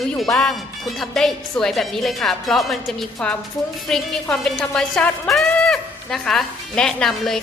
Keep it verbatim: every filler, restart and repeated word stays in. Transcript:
อยู่บ้าง คุณทำได้สวยแบบนี้เลยค่ะ เพราะมันจะมีความฟรุ้งฟริ้งมีความเป็นธรรมชาติมากนะคะ แนะนำเลย